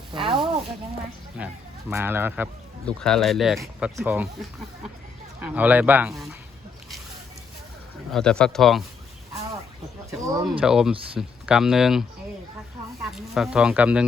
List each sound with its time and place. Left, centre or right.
0.1 s speech: centre
1.4 s speech: centre
5.4 s speech: centre
8.1 s speech: centre
10.1 s speech: centre